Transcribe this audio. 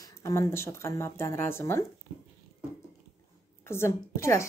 Амандашып атканыма абдан ыраазымын. Кызым, учураш.